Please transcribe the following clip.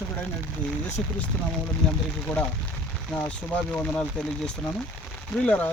రక్షకుడైనటువంటి యేసుక్రీస్తు నామములో మీ అందరికీ కూడా నా శుభాభివందనాలు తెలియజేస్తున్నాను. ప్రియులారా,